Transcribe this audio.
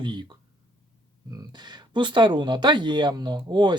Пуста руна, таємно. Ось.